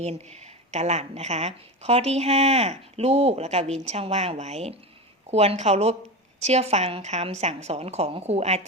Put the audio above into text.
นกะหลั่นนะคะ ข้อที่ 5 ลูกแล้วก็เว้นช่องว่างไว้ ควรเคารพเชื่อฟังคำสั่งสอนของครูอา